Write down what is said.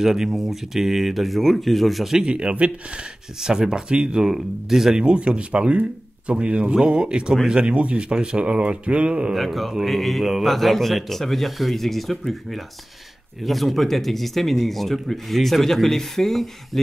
Animaux qui étaient dangereux, qui les ont chassés, en fait, ça fait partie des animaux qui ont disparu, comme les dinosaures et comme les animaux qui disparaissent à l'heure actuelle. D'accord. Et de la planète. Ça veut dire qu'ils n'existent plus, hélas. Ils ont peut-être existé, mais ils n'existent plus. Ça veut dire que les fées,